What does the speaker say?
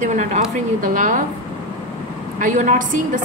They were not offering you the love. You are not seeing the